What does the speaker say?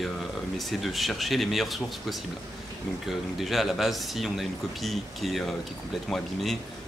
Mais c'est de chercher les meilleures sources possibles. Donc déjà, à la base, si on a une copie qui est complètement abîmée,